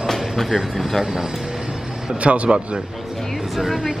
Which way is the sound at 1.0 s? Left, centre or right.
Right.